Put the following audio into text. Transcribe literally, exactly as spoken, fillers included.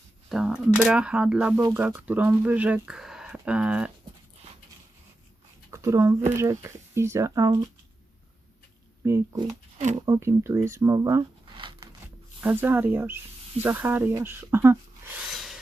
Ta bracha dla Boga, którą wyrzekł, e, którą wyrzekł Iza... A, jejku, o, o kim tu jest mowa? Azariasz, Zachariasz.